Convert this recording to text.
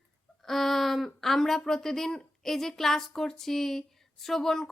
আমরা প্রতিদিন এই যে ক্লাস করছি, শ্রবণ।